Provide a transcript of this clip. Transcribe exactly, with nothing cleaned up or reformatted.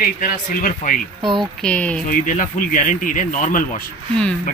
ಈ ತರ silver foil. Okay. So ಇದೆಲ್ಲ ಫುಲ್ ಗ್ಯಾರಂಟಿ ಇದೆ, ನಾರ್ಮಲ್ ವಾಶ್. ಹ್ಮ್.